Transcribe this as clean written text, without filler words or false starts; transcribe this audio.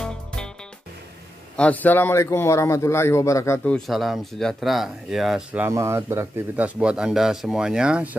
Assalamualaikum warahmatullahi wabarakatuh. Salam sejahtera. Ya, selamat beraktivitas buat Anda semuanya.